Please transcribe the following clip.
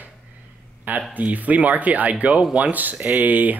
At the flea market, I go once a